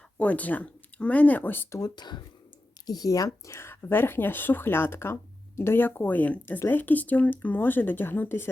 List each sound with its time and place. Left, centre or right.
0.2 s speech: centre
1.8 s speech: left
2.8 s speech: left